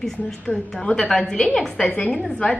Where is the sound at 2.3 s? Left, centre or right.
Left.